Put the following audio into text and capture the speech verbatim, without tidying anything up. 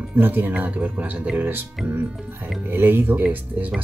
No tiene nada que ver con las anteriores. He leído que es, es